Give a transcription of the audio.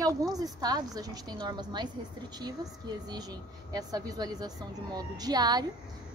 Em alguns estados a gente tem normas mais restritivas que exigem essa visualização de modo diário.